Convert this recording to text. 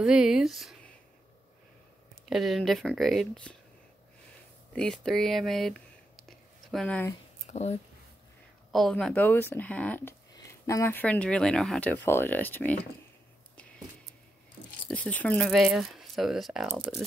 These I did in different grades. These three I made. That's when I colored all of my bows and hat. Now my friends really know how to apologize to me. This is from Nevaeh, so is this owl, but this